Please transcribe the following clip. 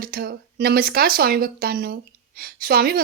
नमस्कार स्वामी भक्तांनो. स्वामी.